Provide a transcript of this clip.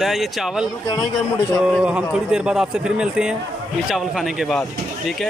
है ये चावल, तो हम थोड़ी देर बाद आपसे फिर मिलते हैं ये चावल खाने के बाद, ठीक है।